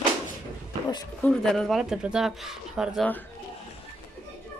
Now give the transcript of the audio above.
O kurde, rozwalę te przepraszam bardzo.